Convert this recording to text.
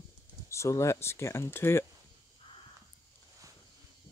So let's get into it.